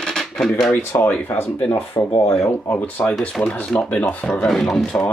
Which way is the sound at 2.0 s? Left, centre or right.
Left.